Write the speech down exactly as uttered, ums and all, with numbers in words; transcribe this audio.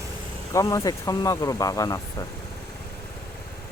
검은색 천막으로 막아놨어요.